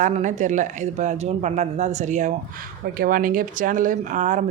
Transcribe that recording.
காரணம்னே தெரில. இது இப்போ ஜூன் 12ஆம் தேதி தான் அது சரியாகும். ஓகேவா? நீங்கள் சேனலு ஆரம்பி.